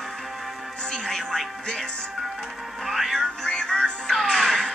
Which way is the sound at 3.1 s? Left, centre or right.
Centre.